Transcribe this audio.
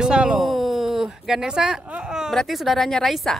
Ganesha berarti saudaranya Raisa.